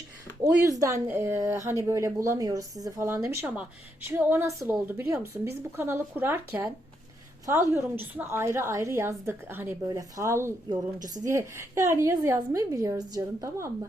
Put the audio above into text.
O yüzden hani böyle bulamıyoruz sizi falan demiş ama şimdi o nasıl oldu biliyor musun? Biz bu kanalı kurarken fal yorumcusunu ayrı ayrı yazdık. Hani böyle fal yorumcusu diye yani yazı yazmayı biliyoruz canım, tamam mı?